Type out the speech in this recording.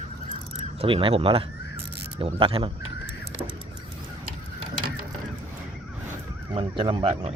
สวิงไหมาให้ผมแล้วล่ะ เดี๋ยวผมตักให้มั่ง มันจะลำบากหน่อย